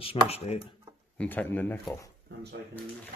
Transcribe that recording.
Smashed it. And taken the neck off. And taken the neck.